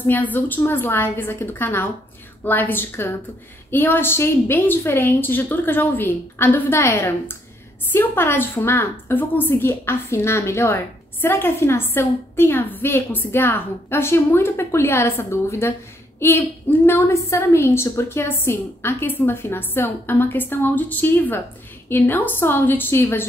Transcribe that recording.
Minhas últimas lives aqui do canal, lives de canto, e eu achei bem diferente de tudo que eu já ouvi. A dúvida era: se eu parar de fumar, eu vou conseguir afinar melhor? Será que a afinação tem a ver com cigarro? Eu achei muito peculiar essa dúvida e não necessariamente, porque assim, a questão da afinação é uma questão auditiva e não só auditiva de